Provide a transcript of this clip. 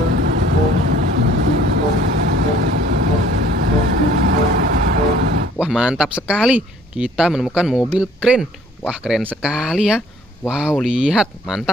Wah, mantap sekali. Kita menemukan mobil keren. Wah, keren sekali ya. Wow, lihat, mantap.